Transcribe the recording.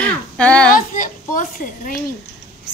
Rose pose rhyming.